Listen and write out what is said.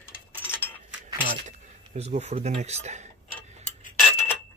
Right, let's go for the next.